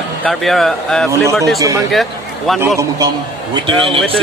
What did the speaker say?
Karbi film artist atum abangke 1 goal. Dongkamukam Veteran.